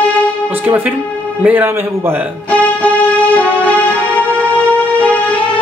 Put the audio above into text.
उसके बाद फिर मेरा महबूब आया।